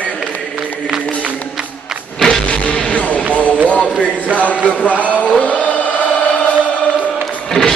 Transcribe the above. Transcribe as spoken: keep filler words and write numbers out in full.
No more war, peace have the power.